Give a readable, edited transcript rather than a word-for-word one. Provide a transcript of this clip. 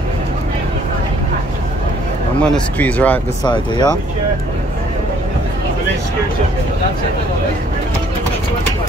I'm gonna squeeze right beside you, yeah?